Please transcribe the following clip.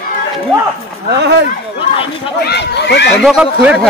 বন্ধুসকল, খুবেই ভয়।